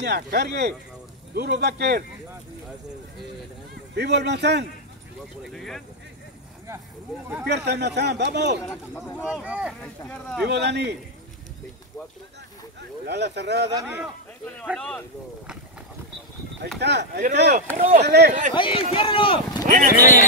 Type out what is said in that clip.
Cargue. Duro, Baker. Vivo el Manzán. Despierta el Manzán, vamos. Vivo, Dani. La ala cerrada, Dani. Ahí está, ahí está. Dale. ¡Ahí, ciérralo!